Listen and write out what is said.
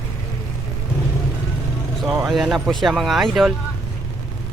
So ayan na po siya mga idol.